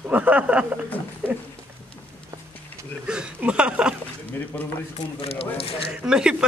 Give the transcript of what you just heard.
मेरी परवरिश कौन करेगा? मेरी।